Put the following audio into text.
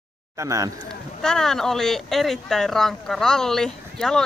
Tänään? Tänään oli erittäin rankka ralli.